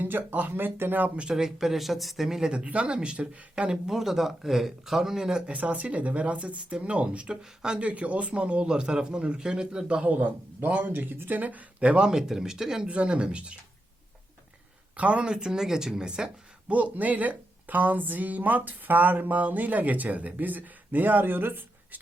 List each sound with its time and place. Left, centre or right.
0.0 s speech: right
1.3 s speech: centre
2.5 s speech: right
5.5 s a man's voice: right
10.1 s speech: right
11.3 s speech: right; by 12.9 s centre
12.9 s a man's voice: right
14.9 s speech: right
16.6 s speech: right